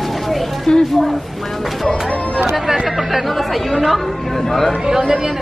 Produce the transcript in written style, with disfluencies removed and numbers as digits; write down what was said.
Muchas gracias por traernos desayuno. De nada. ¿De dónde vienes?